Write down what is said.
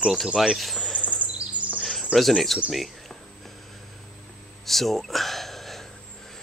To life resonates with me. So.